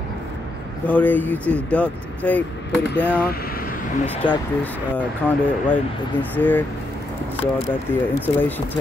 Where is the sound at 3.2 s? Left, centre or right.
Left.